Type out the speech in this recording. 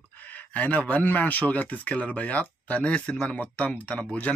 ఆయన one man షోగా తీసుకెళ్లారు భయ్య. తనే సినిమాని మొత్తం తన భుజాన్ని.